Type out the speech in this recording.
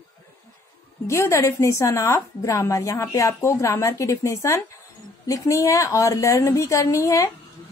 Give the definition of grammar. यहाँ पे आपको ग्रामर की डेफिनेशन लिखनी है और लर्न भी करनी है।